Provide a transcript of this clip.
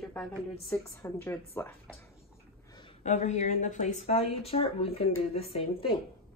500, 600s left. Over here in the place value chart, we can do the same thing.